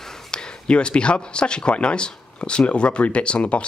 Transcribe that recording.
USB hub, it's actually quite nice. Got some little rubbery bits on the bottom.